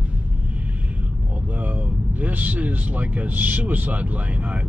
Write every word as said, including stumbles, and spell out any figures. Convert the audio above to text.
Although this is like a suicide lane, I